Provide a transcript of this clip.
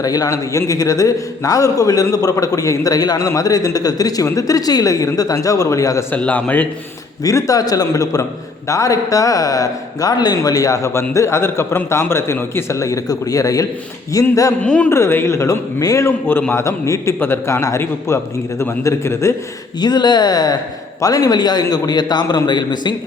ரயிலானது இயங்குகிறது. நாகர்கோவிலிருந்து புறப்படக்கூடிய இந்த ரயிலானது மதுரை, திண்டுக்கல், திருச்சி வந்து திருச்சியில் இருந்து தஞ்சாவூர் வழியாக செல்லாமல் விருத்தாச்சலம், விழுப்புரம் டைரக்டாக கார்ட்லைன் வழியாக வந்து அதற்கப்புறம் தாம்பரத்தை நோக்கி செல்ல இருக்கக்கூடிய ரயில். இந்த 3 ரயில்களும் மேலும் ஒரு மாதம் நீட்டிப்பதற்கான அறிவிப்பு அப்படிங்கிறது வந்திருக்கிறது. இதில் பழனி வழியாக இயங்கக்கூடிய தாம்பரம் ரயில் மிஸ்ஸிங்.